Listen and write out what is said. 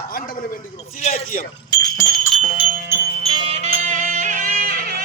ஆண்டவனை வேண்டுகிறோம். சிவாஜியம்.